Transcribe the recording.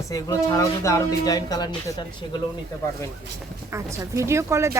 এগুলো ছাড়াও যদি আরো ডিজাইন কালার নিতে চান সেগুলোও নিতে পারবেন কিন্তু। আচ্ছা, ভিডিও কলে।